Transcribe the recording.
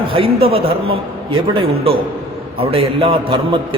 ഹൈന്ദവ ധർമ്മം എവിടെയുണ്ടോ അവിടെ എല്ലാ ധർമ്മത്തിനും.